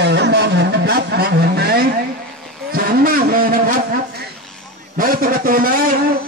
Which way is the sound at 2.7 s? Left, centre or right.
Right.